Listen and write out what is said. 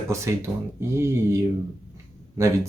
Посейдон. І навіть.